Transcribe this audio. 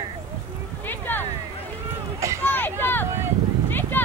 Jacob! Jacob! Jacob!